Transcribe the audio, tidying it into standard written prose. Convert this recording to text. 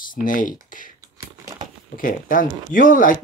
Snake. Okay, then you like.